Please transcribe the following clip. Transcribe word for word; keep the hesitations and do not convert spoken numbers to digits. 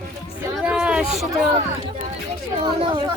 Да, ще трохи. Ну,